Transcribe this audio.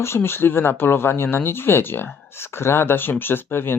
Się myśliwy na polowanie na niedźwiedzie. Skrada się przez pewien